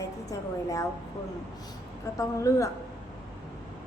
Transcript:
ที่จะรวยแล้วคุณ ก็ต้องเลือก